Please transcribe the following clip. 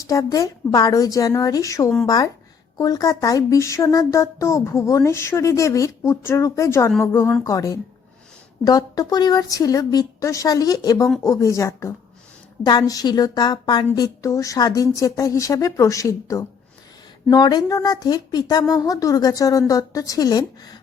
খ্রিস্টাব্দের 12ই জানুয়ারি সোমবার কলকাতায় বিশ্বনাথ দত্ত ও ভুবনেশ্বরী দেবীর পুত্ররূপে জন্মগ্রহণ করেন। দত্ত পরিবার ছিল বিত্তশালী এবং অভিজাত, দানশীলতা, পাণ্ডিত্য, স্বাধীনচেতা হিসাবে প্রসিদ্ধ। নরেন্দ্রনাথের পিতামহ দুর্গাচরণ দত্ত ছিলেন।